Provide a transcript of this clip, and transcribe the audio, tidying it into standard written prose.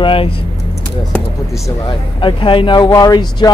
Great. Yes, I'll put this away. Okay, no worries, John.